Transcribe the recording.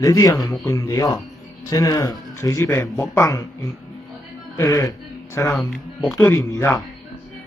레드양을 먹고 있는데요. 쟤는 저희 집의 먹방을 잘하는 먹돌이입니다.